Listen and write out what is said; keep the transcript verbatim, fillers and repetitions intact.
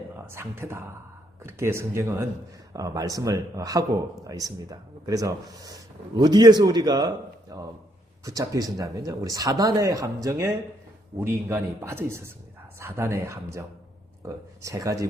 상태다. 그렇게 성경은 어, 말씀을 하고 있습니다. 그래서 어디에서 우리가 어, 붙잡혀 있었냐면요, 우리 사단의 함정에 우리 인간이 빠져 있었습니다. 사단의 함정. 그 세 가지.